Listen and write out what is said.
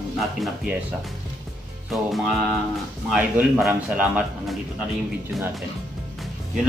Natin na pyesa. So mga idol, maraming salamat. Hanggang dito na rin yung video natin. Yun.